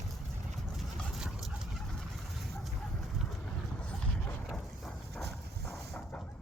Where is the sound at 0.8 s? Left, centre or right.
Centre.